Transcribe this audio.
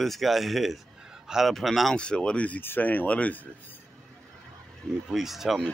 This guy is, how to pronounce it, what is he saying, what is this? Can you please tell me?